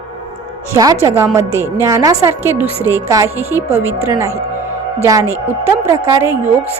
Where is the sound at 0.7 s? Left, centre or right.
Centre.